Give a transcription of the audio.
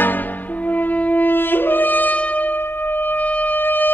(no speech)